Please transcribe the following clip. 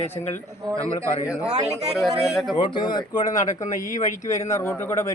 നിർദ്ദേശങ്ങൾ നമ്മൾ പറയുന്നു. റോട്ടിൽ കൂടെ നടക്കുന്ന ഈ വഴിക്ക് വരുന്ന റോട്ടിൽ കൂടെ.